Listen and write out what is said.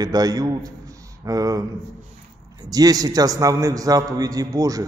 Дают. 10 основных заповедей Божьих.